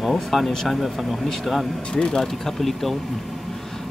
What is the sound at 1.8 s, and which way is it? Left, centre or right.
Speech, centre.